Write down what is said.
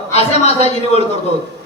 अशा माणसाची निवड करतो.